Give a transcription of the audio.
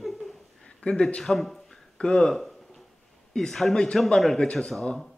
그런데 참 이 삶의 전반을 거쳐서.